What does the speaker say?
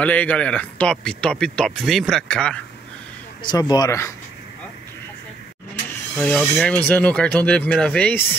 Olha aí, galera. Top, top, top. Vem pra cá. Só bora. Aí, ó, o Guilherme usando o cartão dele a primeira vez.